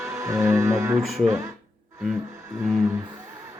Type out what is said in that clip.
Мабуть, що.